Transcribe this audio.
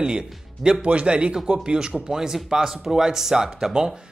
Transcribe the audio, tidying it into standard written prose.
Ali. Depois dali que eu copio os cupons e passo para o WhatsApp, tá bom?